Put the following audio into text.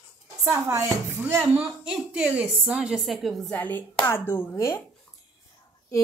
Ça va être vraiment intéressant. Je sais que vous allez adorer.